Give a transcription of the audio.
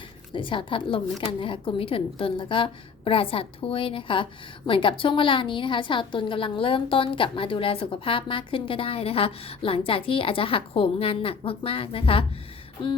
หรือชาวธาตุลมเหมือนกันนะคะกุมมิถุนตุลแล้วก็ราชาถ้วยนะคะ เหมือนกับช่วงเวลานี้นะคะ ชาวตุลกำลังเริ่มต้นกลับมาดูแลสุขภาพมากขึ้นก็ได้นะคะ หลังจากที่อาจจะหักโหมงานหนักมากๆนะคะ